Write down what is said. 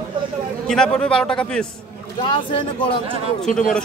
কিনা পড়বে 12 টাকা পিস, ছোট বড়।